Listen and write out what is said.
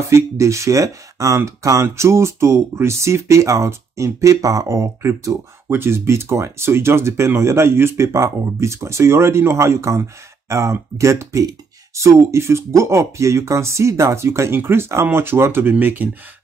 They share and can choose to receive payout in PayPal or crypto, which is Bitcoin. So it just depends on whether you use PayPal or Bitcoin. So you already know how you can get paid. So if you go up here, you can see that you can increase how much you want to be making.